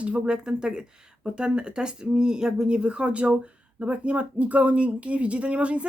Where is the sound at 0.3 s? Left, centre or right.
Right.